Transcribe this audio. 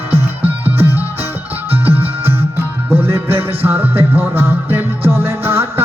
বলে প্রেম স্বার্থে ভরা, প্রেম চলে না।